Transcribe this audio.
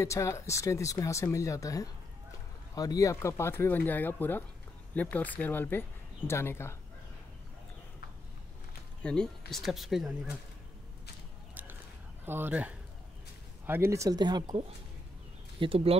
अच्छा स्ट्रेंथ इसको यहाँ से मिल जाता है। और ये आपका पाथवे बन जाएगा पूरा लिफ्ट और स्टेयरवाल पे जाने का, यानी स्टेप्स पे जाने का। और आगे ले चलते हैं आपको। ये तो ब्लॉक।